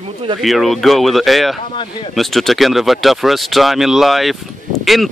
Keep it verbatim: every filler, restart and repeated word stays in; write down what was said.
Here we go with the air. Mister Tikendra Bhatta, first time in life in.